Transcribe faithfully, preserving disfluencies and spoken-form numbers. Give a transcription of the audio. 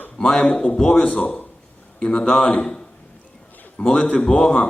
Маємо обов'язок і надалі молити Бога.